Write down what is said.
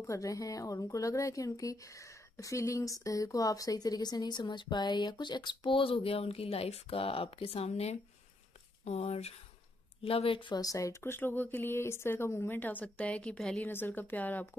कर रहे हैं और उनको लग रहा है कि उनकी फीलिंग्स को आप सही तरीके से नहीं समझ पाए या कुछ एक्सपोज हो गया उनकी लाइफ का आपके सामने। और love at first sight, कुछ लोगों के लिए इस तरह का मोमेंट आ सकता है कि पहली नज़र का प्यार आपको।